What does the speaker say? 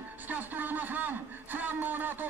Ska storma fram, frammanat av.